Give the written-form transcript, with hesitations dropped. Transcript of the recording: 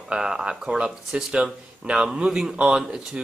I've covered up the system. Now moving on to